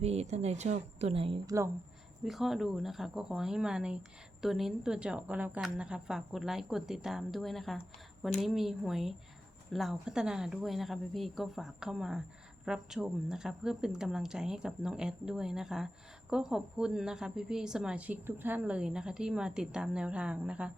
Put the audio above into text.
พี่ท่านใดชอบตัวไหนลองวิเคราะห์ดูนะคะ ก็ขอให้มาในตัวเน้นตัวเจาะก็แล้วกันนะคะ ฝากกดไลค์กดติดตามด้วยนะคะ วันนี้มีหวย ลาวพัฒนาด้วยนะคะพี่ๆก็ฝากเข้ามารับชมนะคะ เพื่อเป็นกำลังใจให้กับน้องแอดด้วยนะคะ ก็ขอบคุณนะคะพี่ๆสมาชิกทุกท่านเลยนะคะ ที่มาติดตามแนวทางนะคะ